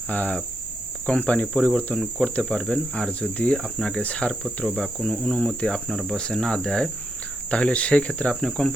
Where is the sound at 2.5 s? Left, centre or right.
Centre.